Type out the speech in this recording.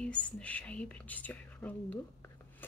And the shape and just your overall look.